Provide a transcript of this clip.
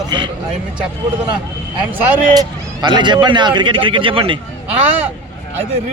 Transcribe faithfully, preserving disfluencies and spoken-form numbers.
ఆయన్ని చెప్పకూడదునా? I'm sorry. పర్లేదు, చెప్పండి. ఆ, క్రికెట్ క్రికెట్ చెప్పండి. అది.